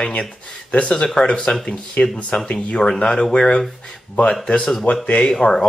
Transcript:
It. This is a card of something hidden, something you are not aware of, but this is what they are.